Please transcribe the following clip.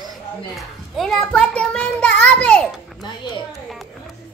Now. And I put them in the oven. Not yet.